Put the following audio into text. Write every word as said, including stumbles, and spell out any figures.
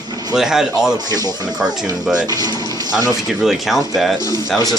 Well, it had all the people from the cartoon, but I don't know if you could really count that. That was just.